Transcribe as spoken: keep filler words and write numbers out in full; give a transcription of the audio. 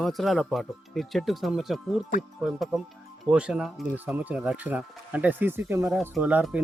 సంవత్సరాల పాటు ఈ చెట్టుకు సంబంధించిన పూర్తి పెంపకం, పోషణ, దీనికి సంబంధించిన రక్షణ, అంటే CC camera, solar.